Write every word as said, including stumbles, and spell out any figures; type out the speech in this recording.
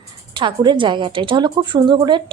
ঠাকুরের জায়গাটা। এটা হলো খুব সুন্দর করে।